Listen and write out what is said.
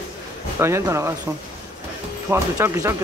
자, 연타 나가서 투한도 짧게 짧게.